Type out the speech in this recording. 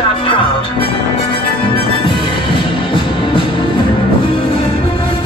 Stand proud.